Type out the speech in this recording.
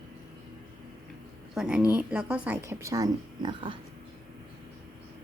ส่วนอันนี้เราก็ใส่แคปชั่นนะคะ